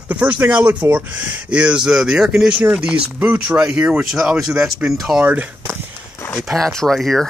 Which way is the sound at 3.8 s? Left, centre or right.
Right.